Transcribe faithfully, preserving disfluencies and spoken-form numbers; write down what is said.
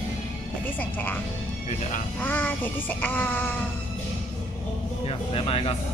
爹哋食唔食啊？要食啊！啊，爹哋食啊！呀，你買個。